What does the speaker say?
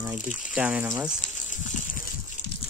Gipkiy kaminimiz.